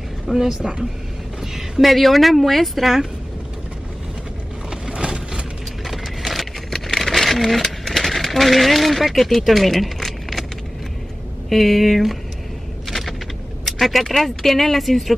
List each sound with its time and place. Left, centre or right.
0.3 s a woman's voice: centre
1.5 s speech: centre
4.6 s a sound: centre
5.9 s vehicle: centre
6.7 s a sound: centre
11.4 s speech: centre
13.7 s speech: centre